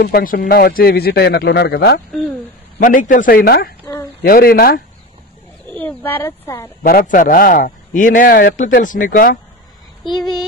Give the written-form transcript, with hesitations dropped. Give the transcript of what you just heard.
Function వచ్చి visit అయినట్లు ఉన్నాడు కదా. మరి నీకు తెలుసా ఈయన? ఎవరైనా? భరత్ సార్. భరత్ సారా? ఈయన ఎట్లా తెలుసు నీకు? ఇది.